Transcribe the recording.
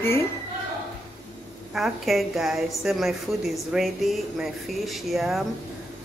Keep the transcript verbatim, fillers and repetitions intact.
Okay guys, so my food is ready. My fish, yam.